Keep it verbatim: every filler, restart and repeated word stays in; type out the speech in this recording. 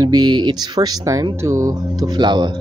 Will be its first time to, to flower.